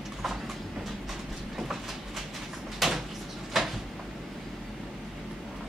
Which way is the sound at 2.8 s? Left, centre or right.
Centre.